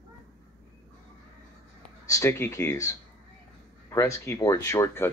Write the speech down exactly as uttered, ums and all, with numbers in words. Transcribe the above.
Sticky keys. Press keyboard shortcut.